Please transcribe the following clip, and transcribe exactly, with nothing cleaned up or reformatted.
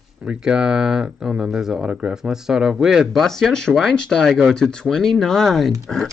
We got, oh no, there's an autograph. Let's start off with Bastian Schweinsteiger to twenty-nine.